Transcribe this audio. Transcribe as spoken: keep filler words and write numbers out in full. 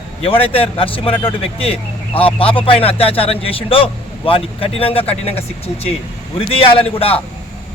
ఎవడైతే నరసింహ అనేటువంటి వ్యక్తి ఆ పాప పైన అత్యాచారం చేసిండో వాడిని కఠినంగా కఠినంగా శిక్షించి ఉరిదీయాలని కూడా.